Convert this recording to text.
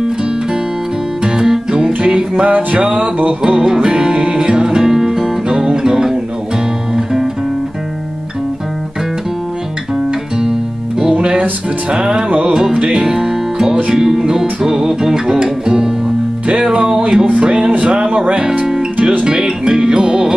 Don't take my job away, honey. No, no, no. Won't ask the time of day, cause you no trouble, oh, oh. Tell all your friends I'm a rat, just make me your